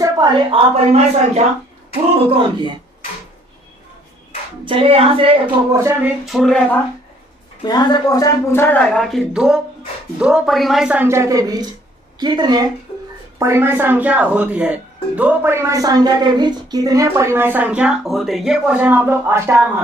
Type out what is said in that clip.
पहले अपरिमेय संख्या प्रूव कौन किए? चलिए यहाँ से एक क्वेश्चन भी छूट गया था, यहाँ से क्वेश्चन पूछा जाएगा कि दो परिमेय संख्या के बीच कितने परिमेय संख्या होती है, दो परिमेय संख्या के बीच कितने परिमेय संख्या होते हैं। ये क्वेश्चन आप लोग स्टार मार।